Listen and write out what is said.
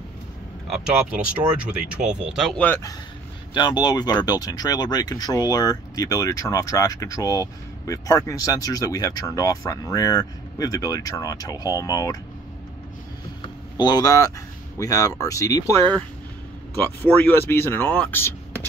Up top, little storage with a 12-volt outlet. Down below, we've got our built-in trailer brake controller, the ability to turn off traction control. We have parking sensors that we have turned off front and rear. We have the ability to turn on tow haul mode. Below that, we have our CD player. Got 4 USBs and an aux.